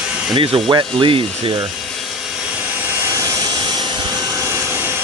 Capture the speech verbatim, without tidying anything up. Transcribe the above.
And these are wet leaves here.